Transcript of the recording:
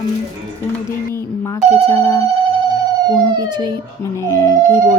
আমি কোনোদিনই মাকে ছাড়া কোনো কিছুই মানে কী বল।